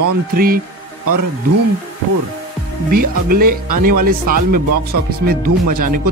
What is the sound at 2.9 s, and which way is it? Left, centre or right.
A man's voice, right.